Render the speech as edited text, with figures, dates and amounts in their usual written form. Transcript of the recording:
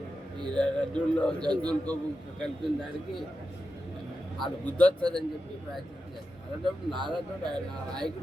ఈ లడ్డూల్లో జంతువుల కొవ్వు కలిపిన దానికి వాళ్ళు బుద్ధి వస్తుందని చెప్పి ప్రాయశ్చిత్తం చేస్తారు. అలాంటప్పుడు నాలాంటి నా నాయకుడు.